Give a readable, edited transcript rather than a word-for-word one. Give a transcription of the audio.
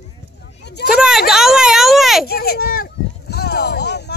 Come on, all the way, all the way.